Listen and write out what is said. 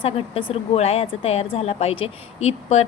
घट्टसर गोळा याचा तयार झाला पाहिजे. इथपर.